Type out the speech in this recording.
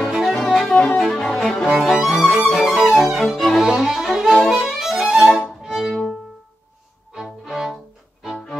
(no speech)